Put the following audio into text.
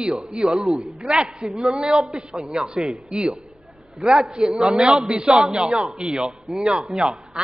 Io a lui, grazie, non ne ho bisogno. Sì. Io. Grazie, non ne ho bisogno. Io. No. No.